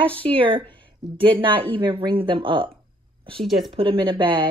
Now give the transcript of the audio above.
Cashier did not even ring them up. She just put them in a bag.